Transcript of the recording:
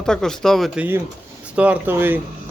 А також ставити їм стартовий.